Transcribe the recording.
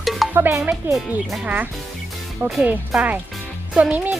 พ่อแบงค์แม่เกดอีกนะคะ โอเค ไป ส่วนมิมี